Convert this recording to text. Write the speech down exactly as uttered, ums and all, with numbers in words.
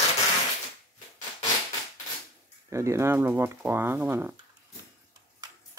Cái điện áp là vọt quá các bạn ạ.